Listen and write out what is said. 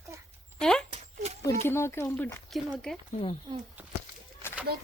ഏ, പിടിക്കുന്നോക്കെ, ഓൻ പിടിക്കുന്നോക്കെ.